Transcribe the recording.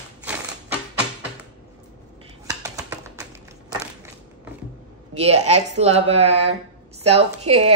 Yeah, ex-lover, self-care.